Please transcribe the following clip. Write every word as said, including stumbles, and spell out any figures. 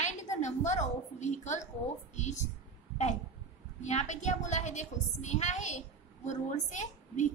Find the number of vehicle of each type. यहाँ पे क्या बोला है, देखो स्नेहा है वो रोड से।